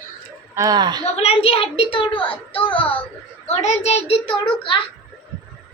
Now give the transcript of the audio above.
हा. गोबलांची हड्डी तोडू, घोड्यांची हड्डी तोडू का?